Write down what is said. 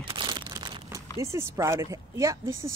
This is sprouted. Yeah, this is